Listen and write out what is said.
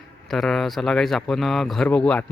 तर चला गाईज, आपण घर बघू आत.